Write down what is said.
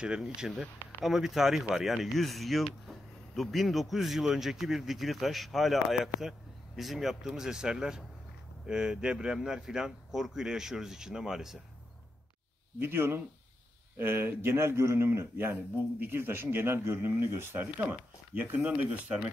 İçinde. Ama bir tarih var. Yani 100 yıl, 1900 yıl önceki bir dikili taş hala ayakta. Bizim yaptığımız eserler, depremler filan korkuyla yaşıyoruz içinde maalesef. Videonun genel görünümünü, yani bu dikili taşın genel görünümünü gösterdik ama yakından da göstermek.